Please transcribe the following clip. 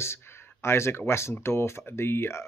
Isaac Westendorf, the